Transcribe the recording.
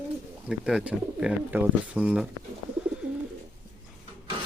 দেখতে পাচ্ছেন পেয়ারটা কত সুন্দর।